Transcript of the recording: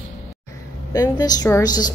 Then this drawer is just